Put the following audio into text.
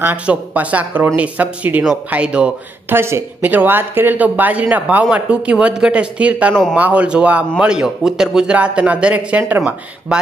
850 કરોડની સબસિડીનો ફાયદો થશે. મિત્રો, વાત કરીએ તો બાજરીના ભાવમાં ટૂંકી વધઘટે સ્થિરતાનો માહોલ જોવા મળ્યો. ઉત્તર ગુજરાતના દરેક સેન્ટરમાં.